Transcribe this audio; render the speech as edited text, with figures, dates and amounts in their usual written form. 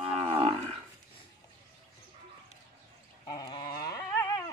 (no speech)